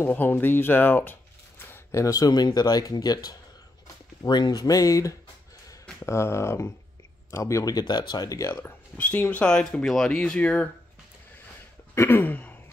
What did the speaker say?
We'll hone these out, and assuming that I can get rings made, I'll be able to get that side together. The steam side's going to be a lot easier.